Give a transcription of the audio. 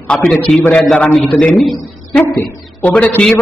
අපිට චීවරයක් දරන්න හිත දෙන්නේ නැත්තේ? ඔබට චීවර